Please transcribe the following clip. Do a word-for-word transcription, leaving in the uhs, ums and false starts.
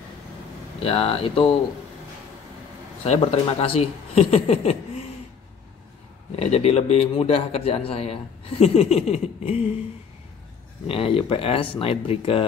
Ya, itu saya berterima kasih. Ya, jadi lebih mudah kerjaan saya. Ya, U P S Night Breaker.